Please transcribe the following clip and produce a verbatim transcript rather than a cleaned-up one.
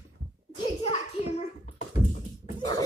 Take that, camera.